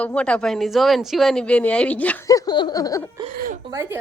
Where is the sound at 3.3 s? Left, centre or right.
Right.